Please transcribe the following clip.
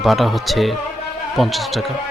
বাটা হচ্ছে 50 টাকা।